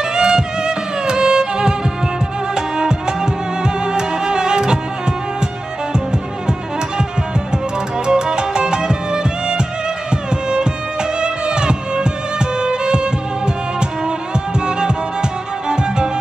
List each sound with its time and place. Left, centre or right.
0.1 s music: right
8.1 s music: right
11.1 s music: right